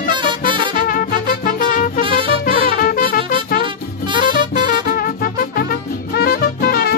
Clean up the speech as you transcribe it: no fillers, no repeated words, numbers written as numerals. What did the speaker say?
(no speech)